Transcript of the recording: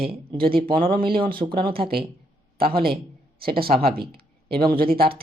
যদি 15 মিলিয়ন শুক্রাণু থাকে তাহলে সেটা স্বাভাবিক, এবং যদি তার